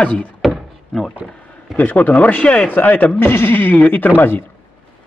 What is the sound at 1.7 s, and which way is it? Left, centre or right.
Speech, left.